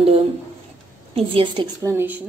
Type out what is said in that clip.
Easiest explanation.